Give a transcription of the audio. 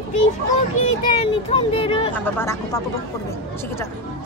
飛行機みたいに飛んでる。 বাবা রাখো, পাপা বক করবে, শিখিটা।